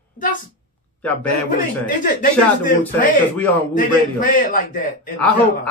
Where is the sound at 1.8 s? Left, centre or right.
Left.